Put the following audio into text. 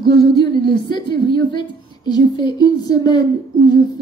Aujourd'hui, on est le 7 février au fait, et je fais une semaine où je fais.